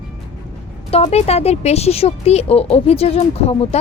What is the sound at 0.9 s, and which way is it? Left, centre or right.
A woman's voice, centre.